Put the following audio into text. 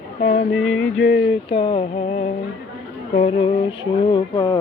আমি যে তাহার পরশ।